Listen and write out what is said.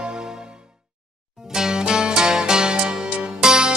(no speech)